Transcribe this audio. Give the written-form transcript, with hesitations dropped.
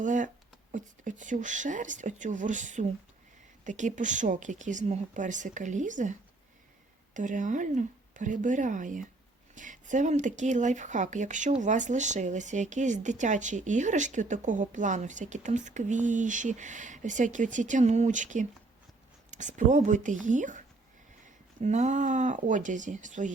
Але оцю шерсть, оцю ворсу, такий пушок, який з мого персика лізе, то реально прибирає. Це вам такий лайфхак. Якщо у вас лишилися якісь дитячі іграшки такого плану, всякі там сквіші, всякі оці тянучки, спробуйте їх на одязі своїй.